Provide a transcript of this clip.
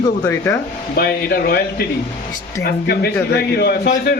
কবুতর এটা? ভাই, এটা রয়্যাল টেডি। স্ট্যান্ডিংটা দেখেন। সরি।